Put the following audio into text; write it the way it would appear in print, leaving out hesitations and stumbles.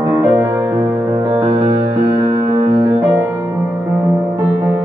(no speech)